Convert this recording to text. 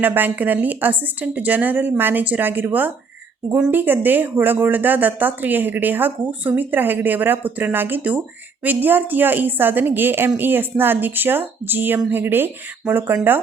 ಬ್ಯಾಂಕಿನಲ್ಲಿ assistant general manager ಆಗಿರುವ ಗುಂಡಿಗದ್ದೆ ಹುಳಗೋಳದ ದತ್ತಾತ್ರೇಯ ಹೆಗಡೆ ಹಾಗೂ ಸುಮಿತ್ರಾ ಹೆಗಡೆಯವರ ಪುತ್ರನಾಗಿದ್ದು, ವಿದ್ಯಾರ್ಥಿಯ ಈ ಸಾಧನೆಗೆ ಎಂಇಎಸ್ನ ಅಧ್ಯಕ್ಷ ಜಿಎಂ ಹೆಗಡೆ ಮೊಳಕಂಡ.